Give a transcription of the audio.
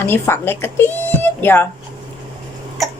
อันนี้ฝักเล็กกระติ๊ดเดียว